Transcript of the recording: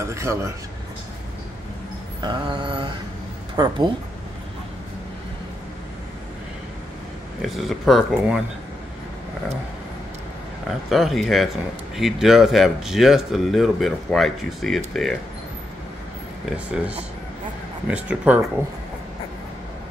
Other colors. Purple. This is a purple one. Well, I thought he had some. He does have just a little bit of white. You see it there. This is Mr. Purple.